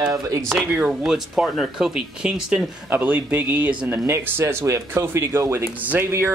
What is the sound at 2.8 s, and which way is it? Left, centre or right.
Speech, right.